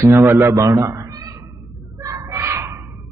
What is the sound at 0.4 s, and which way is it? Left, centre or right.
Cat, right.